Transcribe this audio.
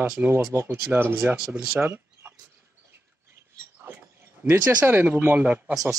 Shu novvos boquvchilarimiz yaxshi bilishadi. Necha yashar endi bu mollar asosan?